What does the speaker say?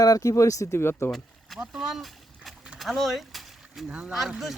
আর কি পরিস্থিতি বর্তমান? বর্তমান ভালোই। আর দুই।